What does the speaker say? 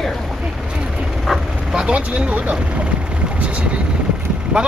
Baton chin lu da.